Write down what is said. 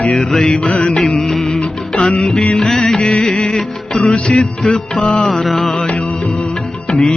இறைவனின் அன்பினையே ருசித்து பாராயோ. நீ.